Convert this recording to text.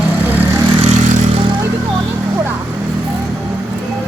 ওইদিকে অনেক ঘোড়া।